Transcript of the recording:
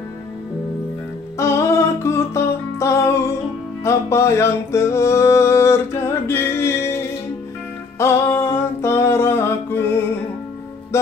Aku tak tahu apa yang terjadi antaraku.